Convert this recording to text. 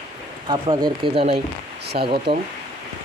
আপনাদেরকে জানাই স্বাগতম।